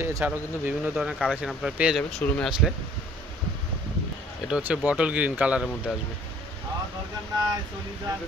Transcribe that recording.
এছাড়াও কিন্তু বিভিন্ন ধরনের কালেকশন আপনারা পেয়ে যাবেন শোরুমে আসলে। এটা হচ্ছে বটল গ্রিন কালারের মধ্যে আসবে।